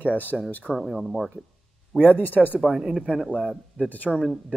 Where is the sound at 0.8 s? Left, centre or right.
Centre.